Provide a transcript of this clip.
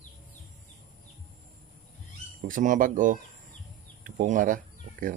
Ug sa mga bag-o, tupunga ra, okay.